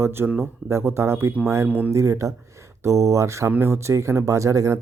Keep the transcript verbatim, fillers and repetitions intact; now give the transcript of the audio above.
জন্য। দেখো তারাপীঠ মায়ের মন্দির এটা। তো আর সামনে হচ্ছে এখানে বাজার, এখানে।